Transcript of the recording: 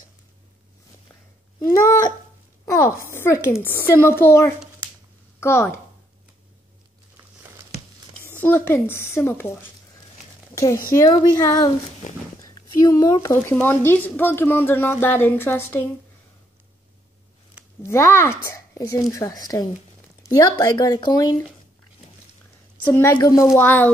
Not... Oh, frickin' Simipour. God. Flippin' Simipour. Okay, here we have a few more Pokemon. These Pokemons are not that interesting. That is interesting. Yep, I got a coin. It's a Mega Mawile.